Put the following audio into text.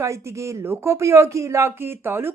ಪಂಚಾಯಿತಿಗೆ ಲೋಕೋಪಯೋಗಿ ಇಲಾಖೆ ತಾಲೂಕು.